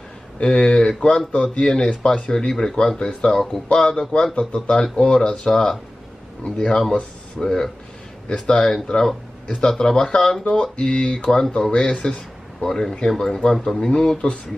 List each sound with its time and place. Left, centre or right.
0.4 s a man's voice: left
2.3 s a man's voice: centre
7.4 s a man's voice: centre
11.2 s speech: centre
11.7 s speech: left
12.6 s speech: centre